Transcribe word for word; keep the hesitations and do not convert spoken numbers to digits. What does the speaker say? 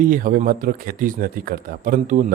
હવે માત્ર ખેતી જ નથી કરતા, પરંતુ.